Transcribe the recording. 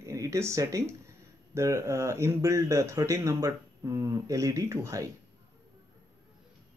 It is setting the inbuilt 13 number LED to high.